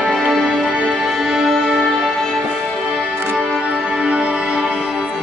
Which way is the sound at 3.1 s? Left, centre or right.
Right.